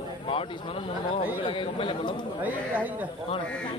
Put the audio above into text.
12:30 মানত মনোভাৱ হ'বগৈ লাগে, গম পালে বলক। হয় নাই?